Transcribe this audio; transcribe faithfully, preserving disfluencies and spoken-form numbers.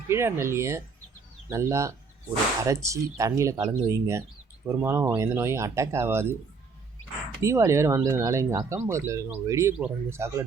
கீழாநெல்லியை நல்லா ஒரு அரைச்சி தண்ணியில் கலந்து வைங்க. பெரும்பாலும் எந்த நோயும் அட்டாக் ஆகாது. தீபாவளி வேறு வந்ததுனால எங்கள் அக்கம் பக்கத்தில் இருக்கவங்க வெடியை போடுற சாக்கில்.